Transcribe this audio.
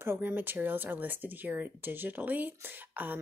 Program materials are listed here digitally.